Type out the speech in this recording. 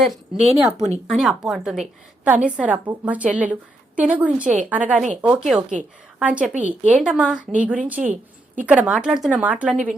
నేనే అప్పుని అని అప్పు అంటుంది. తనే సార్ అప్పు, మా చెల్లెలు, తిన గురించే అనగానే ఓకే ఓకే అని చెప్పి, ఏంటమ్మా నీ గురించి ఇక్కడ మాట్లాడుతున్న మాటలన్నీ.